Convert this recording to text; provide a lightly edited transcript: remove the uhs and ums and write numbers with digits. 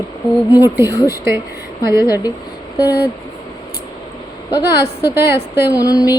खूप मोठी गोष्ट आहे माझ्यासाठी. तर बघा, असं काय असतंय म्हणून मी.